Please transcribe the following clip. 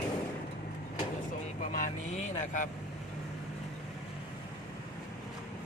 จะทรงประมาณนี้นะครับ